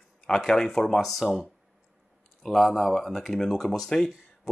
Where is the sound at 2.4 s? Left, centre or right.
Centre.